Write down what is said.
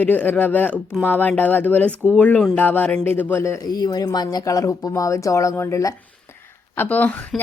ഒരു റവ ഉപ്പുമാവ് ഉണ്ടാവുക. അതുപോലെ സ്കൂളിലും ഉണ്ടാവാറുണ്ട് ഇതുപോലെ ഈ ഒരു മഞ്ഞ കളർ ഉപ്പുമാവ് ചോളം കൊണ്ടുള്ള. അപ്പോൾ.